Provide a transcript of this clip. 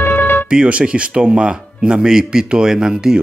Ποιος έχει στόμα να με ειπεί το εναντίον.